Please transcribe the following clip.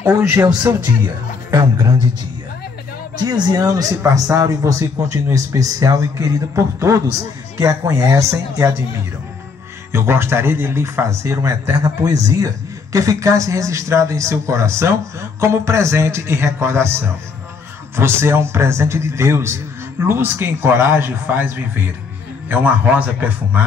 Hoje é o seu dia, é um grande dia. Dias e anos se passaram e você continua especial e querida por todos que a conhecem e admiram. Eu gostaria de lhe fazer uma eterna poesia que ficasse registrada em seu coração como presente e recordação. Você é um presente de Deus, luz que encoraja e faz viver. É uma rosa perfumada.